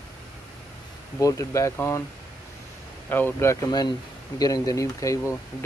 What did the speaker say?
Bolt it back on. I would recommend getting the new cable.